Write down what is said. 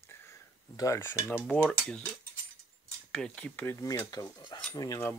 Дальше набор из 5 предметов. Ну, не набор.